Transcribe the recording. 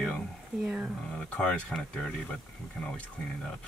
Yeah. The car is kind of dirty, but we can always clean it up.